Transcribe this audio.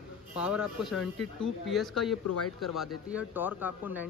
Power आपको 72 PS का ये प्रोवाइड करवा देती है। टॉर्क आपको